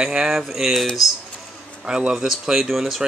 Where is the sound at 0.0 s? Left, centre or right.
Centre.